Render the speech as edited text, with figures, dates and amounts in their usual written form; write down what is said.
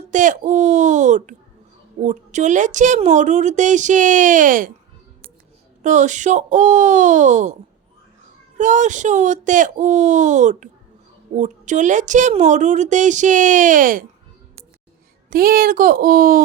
তে উট, উট চলেছে মরুর দেশে। রস্য ও, রস্য ওতে উট, উট চলেছে মরুর দেশে। দীর্ঘ উ।